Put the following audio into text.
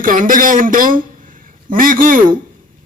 అండగా ఉంటాం. మీకు.